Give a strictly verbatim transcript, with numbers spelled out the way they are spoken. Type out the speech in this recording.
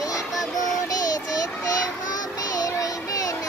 কবরে যেতে হবে, রইবে না।